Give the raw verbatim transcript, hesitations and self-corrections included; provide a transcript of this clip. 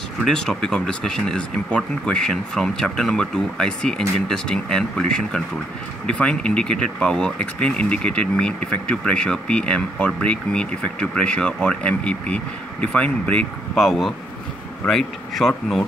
Today's topic of discussion is important question from chapter number two, I C engine testing and pollution control. Define indicated power, explain indicated mean effective pressure P M or brake mean effective pressure or M E P, define brake power, write short note.